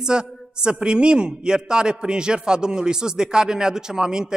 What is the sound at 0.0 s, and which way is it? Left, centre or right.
A man's voice, right.